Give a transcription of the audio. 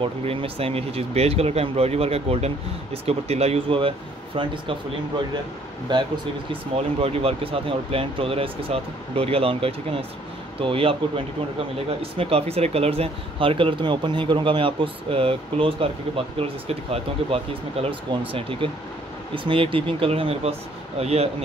Bottle green में same यही चीज़, beige colour का एम्ब्रॉयडरी वर्क है, गोल्डन इसके ऊपर तिल्ला यूज़ हुआ है। फ्रंट इसका फुली एम्ब्रॉयडरी है, बैक और स्लीव इसकी small embroidery work के साथ है और प्लेन ट्राउज़र है इसके साथ डोरिया लॉन का, ठीक है ना। तो ये आपको 2200 का मिलेगा। इसमें काफ़ी सारे कलर्स हैं, हर कलर तो मैं ओपन नहीं करूँगा, मैं आपको क्लोज़ करके बाकी कलर्स इसके दिखाता हूँ कि बाकी इसमें कलर्स कौन से हैं, ठीक है। इसमें ये टीपिंग कलर है मेरे पास, ये।